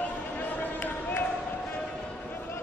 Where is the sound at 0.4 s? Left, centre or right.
Left.